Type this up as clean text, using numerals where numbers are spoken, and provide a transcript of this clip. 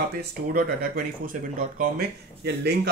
पे store.adda247.com में ये लिंक।